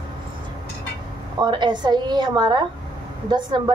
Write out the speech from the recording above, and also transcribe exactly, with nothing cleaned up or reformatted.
और ऐसा ही हमारा दस नंबर।